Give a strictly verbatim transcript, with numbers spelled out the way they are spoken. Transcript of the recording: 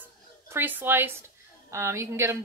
Pre-sliced. Um, you can get them.